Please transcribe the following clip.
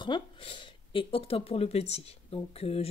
grand et octobre pour le petit. Donc, je